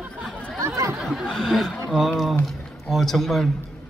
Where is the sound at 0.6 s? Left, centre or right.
Right.